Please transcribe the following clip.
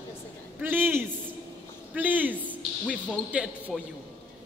Please, please, we voted for you.